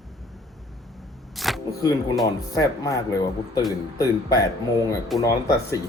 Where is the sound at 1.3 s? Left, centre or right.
Centre.